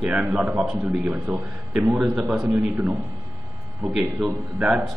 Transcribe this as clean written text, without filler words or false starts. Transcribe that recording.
And a lot of options will be given. So Timur is the person you need to know. Okay, so that's